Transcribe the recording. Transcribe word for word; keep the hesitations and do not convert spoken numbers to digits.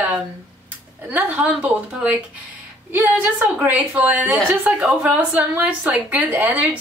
Um, not humbled, but like, you know, just so grateful, and Yeah. it's just like overall so much like good energy.